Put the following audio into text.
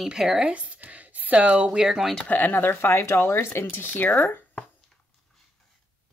Paris. So we are going to put another $5 into here.